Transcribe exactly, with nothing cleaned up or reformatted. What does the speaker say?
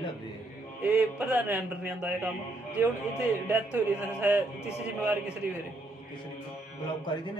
ये प्रधान अंडर नहीं आंदा ये काम। जे हुन इत्थे डेथ होई दी तिस जिम्मेवारी किस दी फिर? किस ब्लॉक करी।